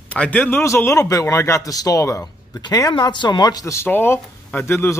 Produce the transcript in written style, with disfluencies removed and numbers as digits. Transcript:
I did lose a little bit when I got the stall though. The cam, not so much. The stall, I did lose.